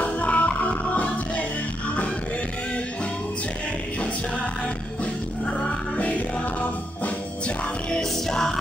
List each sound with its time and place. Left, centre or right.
0.0 s music: left
5.6 s music: left
7.4 s music: centre